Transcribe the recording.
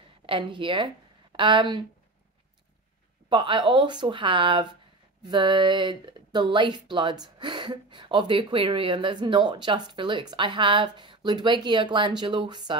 in here. But I also have the lifeblood of the aquarium that's not just for looks. I have Ludwigia glandulosa.